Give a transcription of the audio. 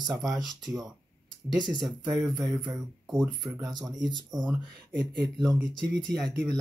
Sauvage Dior. This is a very, very, very good fragrance on its own. It longevity, I give it.